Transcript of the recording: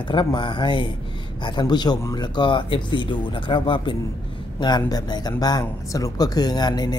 ครับมาให้ท่านผู้ชมแล้วก็ FC ดูนะครับว่าเป็นงานแบบไหนกันบ้าง สรุปก็คืองานใน